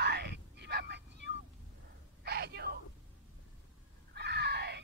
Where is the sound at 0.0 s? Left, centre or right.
Right.